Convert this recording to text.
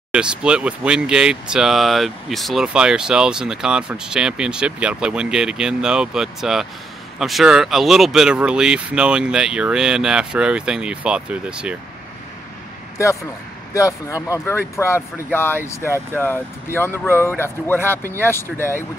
You split with Wingate. You solidify yourselves in the conference championship. You got to play Wingate again, though, but I'm sure a little bit of relief knowing that you're in after everything that you fought through this year. Definitely. Definitely. I'm very proud for the guys that to be on the road after what happened yesterday, which